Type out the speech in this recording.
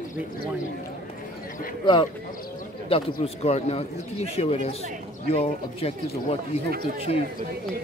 With one. Well, Dr. Bruce Gardner, can you share with us your objectives of what you hope to achieve?